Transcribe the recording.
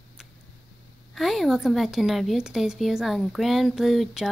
Hi, and welcome back to another review. Today's view is on Granblue